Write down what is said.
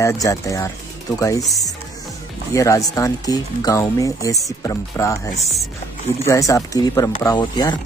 जाता है यार। तो गाइस ये राजस्थान के गांव में ऐसी परंपरा है। यदि गाइस आपकी भी परंपरा हो तो यार।